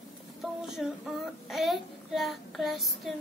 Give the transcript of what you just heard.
Bonjour, on est la classe de